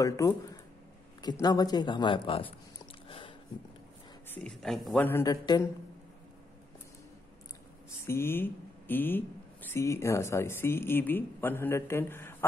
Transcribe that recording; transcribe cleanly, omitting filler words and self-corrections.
To कितना बचेगा हमारे पास, 110 CEB 110।